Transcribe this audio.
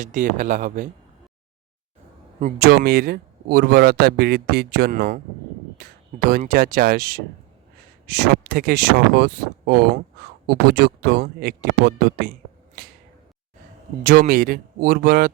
দিয়ে ফেলা হবে। জমির উর্বরতা বৃদ্ধির জন্য ধইঞ্চা চাষ সবথেকে সহজ ও উপযুক্ত একটি পদ্ধতি। জমির উর্বরতা।